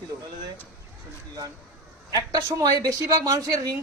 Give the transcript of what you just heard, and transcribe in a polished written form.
একটা সময় বেশিরভাগ মানুষের রিং।